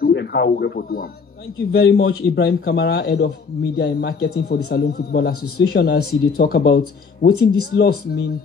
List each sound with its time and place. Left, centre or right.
0.0 s a man's voice: left